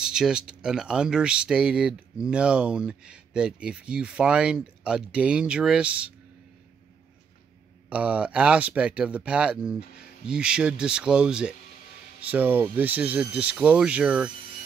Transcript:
It's just an understated known that if you find a dangerous aspect of the patent, you should disclose it. So this is a disclosure.